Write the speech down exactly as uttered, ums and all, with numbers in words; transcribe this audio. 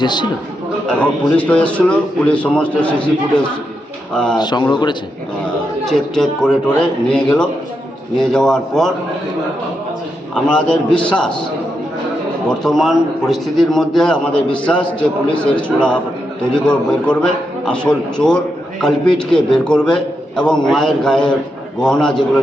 এসেছিল? এখন পুলিশ তো এসেছিলো, পুলিশ সমস্ত সিসি ফুটেজ সংগ্রহ করেছে, চেক টেক করে টোরে নিয়ে গেল। নিয়ে যাওয়ার পর আমাদের বিশ্বাস, বর্তমান পরিস্থিতির মধ্যে আমাদের বিশ্বাস যে পুলিশ এর সুরাহা তৈরি করে বের করবে, আসল চোর কালপিটকে বের করবে এবং মায়ের গায়ের গহনা যেগুলো।